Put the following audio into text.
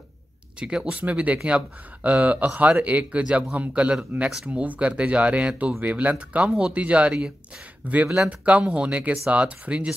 ठीक है, उसमें भी देखें अब हर एक जब हम colour next move करते जा रहे हैं तो वेवलेंथ कम होती जा रही है। वेवलेंथ कम होने के साथ फ्रिंज।